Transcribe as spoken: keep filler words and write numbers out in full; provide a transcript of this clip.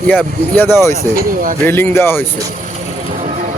ইয়া ইয়া দেওয়া হয়েছে, রেলিং দেওয়া হয়েছে।